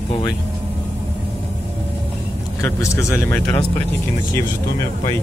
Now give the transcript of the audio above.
Как бы сказали мои транспортники, на Киев-Житомир.